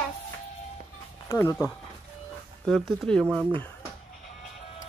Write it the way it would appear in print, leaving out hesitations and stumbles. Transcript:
Kano to? 33, oh, mami.